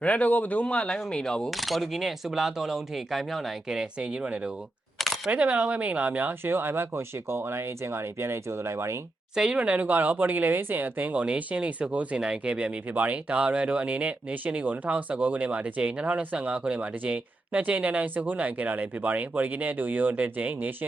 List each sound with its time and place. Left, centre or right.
0.0 s speech: left
1.5 s speech: centre
4.0 s speech: right
4.9 s single-lens reflex camera: centre
5.3 s speech: right
6.4 s speech: right
9.3 s speech: centre
9.6 s speech: right
9.8 s speech: right